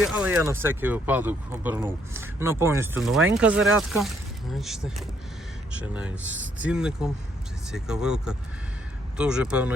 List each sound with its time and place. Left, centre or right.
0.0 s speech: centre